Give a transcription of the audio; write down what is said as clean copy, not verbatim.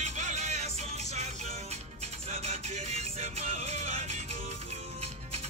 Voilà, son chargeur. Sa batterie, c'est moi, oh, amigo.